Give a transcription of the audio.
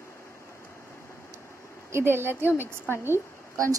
இது எல்லாத்தையும் மிக்ஸ் பண்ணி கொஞ்சம்.